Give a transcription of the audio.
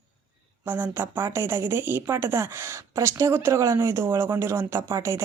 ಬಂದಂಥ ಪಾಠ ಇದಾಗಿದೆ. ಈ ಪಾಠದ ಪ್ರಶ್ನೆಗುತ್ತರಗಳನ್ನು ಇದು ಒಳಗೊಂಡಿರುವಂಥ ಪಾಠ.